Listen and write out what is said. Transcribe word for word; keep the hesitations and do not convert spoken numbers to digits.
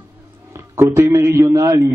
Côté méridional, il